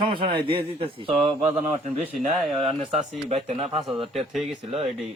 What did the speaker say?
সমস্যা নাই, দিয়ে দিতেছি। তো বাজান আমার বেশি না, আনের চাষি বাইতে না 5000 টাকা থেকে গেছিল, এটি।